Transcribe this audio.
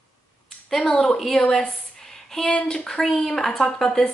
Then my little EOS hand cream. I talked about this.